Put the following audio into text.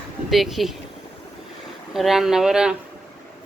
দেখি রান্না বাড়া।